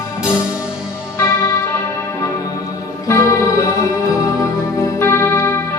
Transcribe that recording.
(no speech)